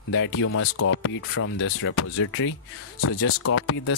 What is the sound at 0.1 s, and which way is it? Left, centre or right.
Speech, left.